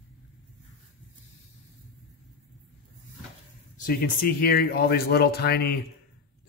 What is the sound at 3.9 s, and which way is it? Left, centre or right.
Speech, left.